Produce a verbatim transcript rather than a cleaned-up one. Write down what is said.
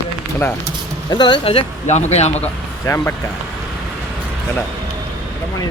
കണ്ടാ, എന്താണ് കാണിച്ചേ? യാമക്ക, യാമക്ക. ചാമ്പക്ക കണ്ടാ.